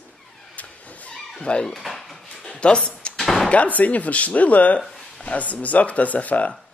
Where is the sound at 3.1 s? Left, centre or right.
Centre.